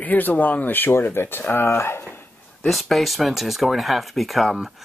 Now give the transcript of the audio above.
Here's the long and the short of it. This basement is going to have to become